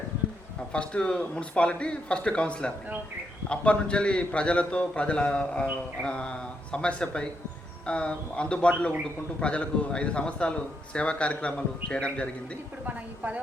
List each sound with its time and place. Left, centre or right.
0.7 s a man's voice: centre
12.8 s a woman's voice: right